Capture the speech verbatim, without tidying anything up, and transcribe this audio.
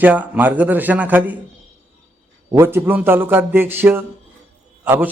मार्गदर्शनाखाली व चिपळूण तालुकाध्यक्ष अबू.